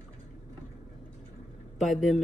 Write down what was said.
By them.